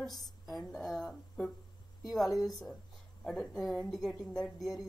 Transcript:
And p value is indicating that there